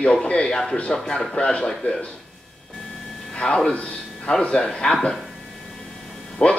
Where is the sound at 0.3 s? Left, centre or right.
Centre.